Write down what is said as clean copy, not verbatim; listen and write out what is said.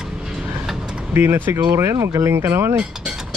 Di na siguro yan, magaling ka naman eh.